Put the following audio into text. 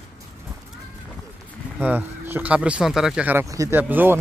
Ha, shu qabriston tarafga qarab ketyapmiz.